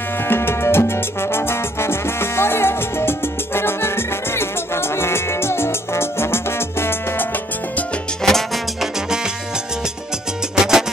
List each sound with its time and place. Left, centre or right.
0.3 s music: left
4.9 s music: left
8.2 s music: centre
10.5 s music: centre